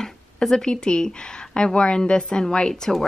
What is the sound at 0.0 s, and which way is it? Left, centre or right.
Speech, centre.